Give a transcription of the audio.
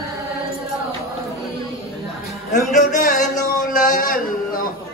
Emdo delo lelo.